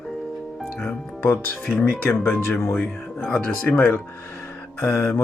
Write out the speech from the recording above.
Pod filmikiem będzie mój adres e-mail.